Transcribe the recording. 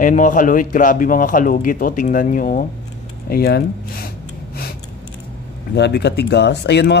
Ayan mga kalugit, grabe mga kalugit, oh, tingnan nyo, oh. Ayan. Grabe katigas. Ayan mga